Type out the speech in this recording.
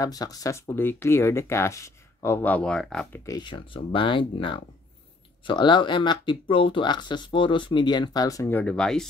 Have successfully cleared the cache of our application. So bind now. So allow mActive Pro to access photos, media, and files on your device.